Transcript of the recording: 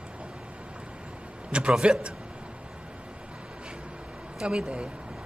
De proveta? É uma ideia.